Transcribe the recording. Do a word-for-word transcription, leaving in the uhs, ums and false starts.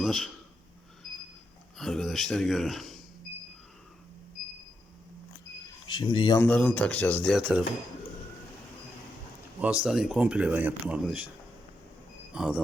Arkadaşlar görün. Şimdi yanlarını takacağız diğer tarafı. Bu hastaneyi komple ben yaptım arkadaşlar. A'dan.